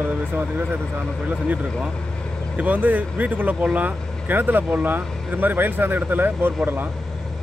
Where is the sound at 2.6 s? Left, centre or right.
Right.